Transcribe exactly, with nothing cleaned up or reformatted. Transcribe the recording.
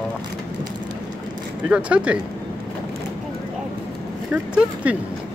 You got Teddy? You got Teddy?